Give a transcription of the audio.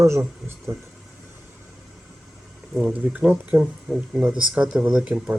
Ось так. Дві кнопки, натискати великим пальцем.